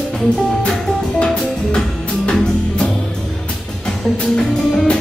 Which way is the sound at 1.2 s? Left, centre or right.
Centre.